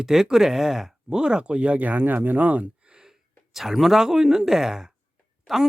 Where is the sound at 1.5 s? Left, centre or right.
Right.